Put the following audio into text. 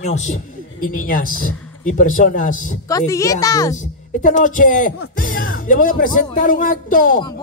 Niños y niñas y personas grandes. Esta noche le voy a presentar un acto.